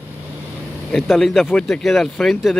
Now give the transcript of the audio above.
Esta linda fuente queda al frente